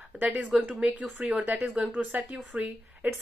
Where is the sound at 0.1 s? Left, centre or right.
Right.